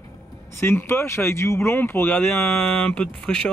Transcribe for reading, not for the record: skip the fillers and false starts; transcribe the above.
C'est une poche avec du houblon pour garder un peu de fraîcheur.